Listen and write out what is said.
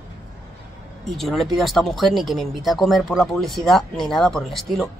Y yo no le pido a esta mujer ni que me invite a comer por la publicidad ni nada por el estilo.